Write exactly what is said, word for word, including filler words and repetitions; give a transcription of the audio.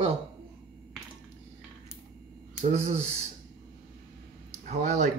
Well, so this is how I like.